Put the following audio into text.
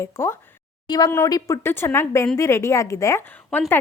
ಇವಾಗ ನೋಡಿ, ಪುಟ್ಟು ಚೆನ್ನಾಗಿ ಬೆಂದು ರೆಡಿಯಾಗಿದೆ. ಒಂದು.